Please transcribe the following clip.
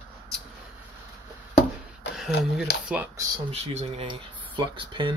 And we get a flux. I'm just using a flux pen.